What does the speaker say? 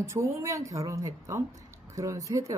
좋으면 결혼했던 그런 세대.